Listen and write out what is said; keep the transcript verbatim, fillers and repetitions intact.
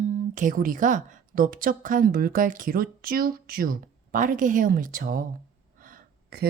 개구리가 넓적한 물갈퀴로 쭉쭉 빠르게 헤엄을 쳐.